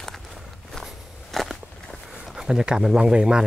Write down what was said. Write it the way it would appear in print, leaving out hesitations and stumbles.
บรรยากาศมันวังเวงมาก